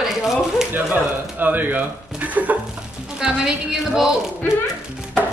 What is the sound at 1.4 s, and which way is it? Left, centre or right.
Speech, right.